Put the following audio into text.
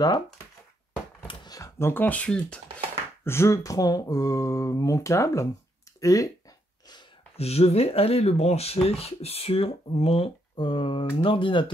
Là. Donc ensuite, je prends mon câble et je vais aller le brancher sur mon ordinateur.